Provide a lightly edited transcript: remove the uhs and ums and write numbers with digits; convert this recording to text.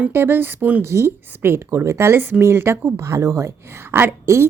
Table spoon ঘি spread করবে, তাহলে স্মেলটা খুব ভালো হয়। আর এই